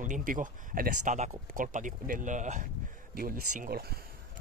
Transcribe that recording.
Olimpico ed è stata colpa del singolo.